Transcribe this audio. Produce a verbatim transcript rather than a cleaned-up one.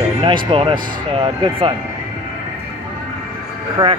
Nice bonus. Uh, good fun. Crack.